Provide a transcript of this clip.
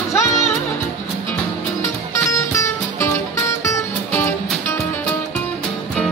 Time.